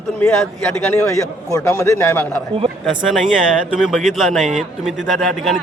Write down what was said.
मी या ठिकाणी कोर्टामध्ये न्याय मागणार आहे. तसं नाही आहे, तुम्ही बघितलं नाही, तुम्ही तिथं त्या ठिकाणी.